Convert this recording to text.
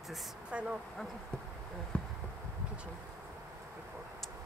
I know. Okay. Kitchen before.